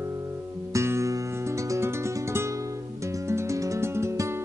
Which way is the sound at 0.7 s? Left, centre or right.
Right.